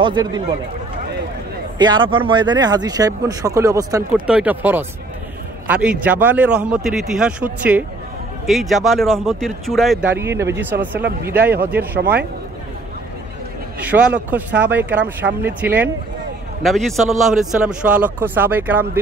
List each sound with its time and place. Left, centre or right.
0.0 s speech: centre
1.8 s speech: centre
12.0 s a man's voice: right
14.3 s speech: centre